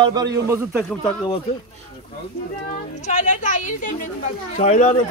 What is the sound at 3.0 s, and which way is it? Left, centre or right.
Speech, left.